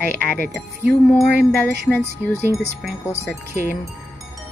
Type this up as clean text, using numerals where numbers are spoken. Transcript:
I added a few more embellishments using the sprinkles that came.